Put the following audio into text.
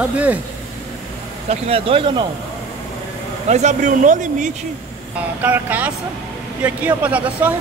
Cadê? Será que não é doido ou não? Nós abriu no limite a carcaça. E aqui, rapaziada, é só